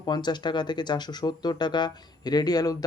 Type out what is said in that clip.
50 টাকা থেকে 470 টাকা। রেডি আলুর দাম।